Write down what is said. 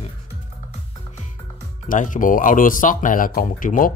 Đấy, cái bộ audio shock này là còn 1,1 triệu.